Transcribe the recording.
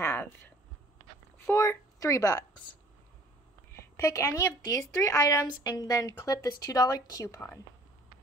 Have for $3. Pick any of these three items and then clip this $2 coupon.